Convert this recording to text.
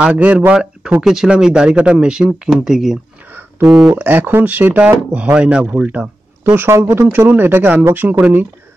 আগের বার ঠকেছিলাম এই দাড়ি কাটা মেশিন কিনতে গিয়ে, তো এখন সেটা হয় না ভুলটা। তো সর্বপ্রথম চলুন এটাকে আনবক্সিং করে নিই।